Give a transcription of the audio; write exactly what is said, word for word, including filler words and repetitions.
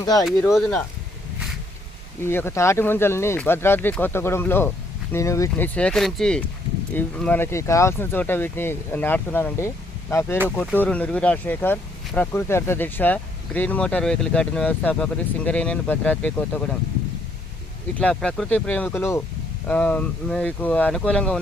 ఇంకా ఈ రోజున ఈ యొక్క తాటి ముంజల్ని భద్రాద్రి కొత్తగూడెంలో నేను వీటిని సేకరించి ఈ మనకి కావాల్సిన చోట వీటిని నాటుతున్నానండి. నా పేరు కొట్టూరు నిర్విరాజ్ శేఖర్, ప్రకృతి అర్థ దీక్ష, green motor vehicle garden వ్యవస్థాపకుడు, సింగరేణి, భద్రాద్రి కొత్తగూడెం. ఇట్లా ప్రకృతి ప్రేమికులు ఆ, మీకు అనుకూలంగా.